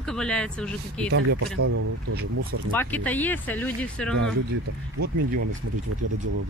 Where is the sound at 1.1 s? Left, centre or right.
Right.